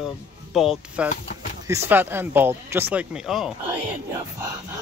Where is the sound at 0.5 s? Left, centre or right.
Centre.